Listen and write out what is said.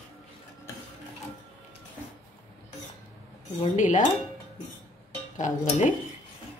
ఇదిగోండి ఇలా కాగాలి.